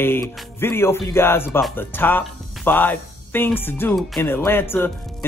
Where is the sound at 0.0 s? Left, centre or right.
Left.